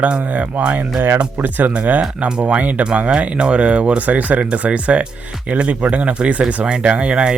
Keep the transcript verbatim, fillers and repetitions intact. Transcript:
இடம் வா இந்த இடம் பிடிச்சிருந்துங்க, நம்ம வாங்கிட்டோமாங்க. இன்னும் ஒரு ஒரு சர்வீஸை ரெண்டு சர்வீஸை எழுதி போட்டுங்க. நான் ஃப்ரீ சர்வீஸ் வாங்கிட்டாங்க. ஏன்னா.